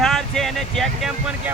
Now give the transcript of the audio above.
છે, એને check dam પણ.